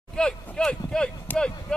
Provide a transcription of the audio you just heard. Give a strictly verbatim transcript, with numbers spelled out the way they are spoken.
Go, go, go, go, go.